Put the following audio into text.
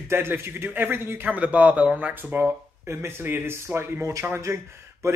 Deadlift, you could do everything you can with a barbell on an axle bar. Admittedly, it is slightly more challenging, but